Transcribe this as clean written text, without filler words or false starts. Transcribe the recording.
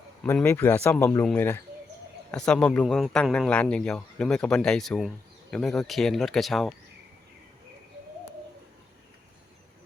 มันไม่เผื่อซ่อมบำรุงเลยนะ ถ้าซ่อมบำรุงก็ต้องตั้งนั่งร้านอย่างเดียว หรือไม่ก็บันไดสูง หรือไม่ก็เครนรถกระเช้า